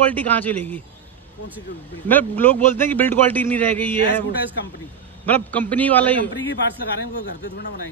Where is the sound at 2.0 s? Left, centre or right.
Centre.